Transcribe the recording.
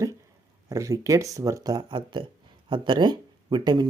Rickets ಬರ್ತಾ. ಆದರೆ vitamin.